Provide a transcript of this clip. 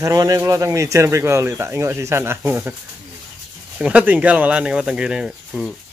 Garwane kula teng Mijen mriku lho, tak ingok sisan aku. Kula tinggal malah ning teng kene, Bu.